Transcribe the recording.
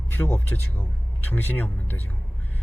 필요가 없죠. 지금 정신이 없는데 지금.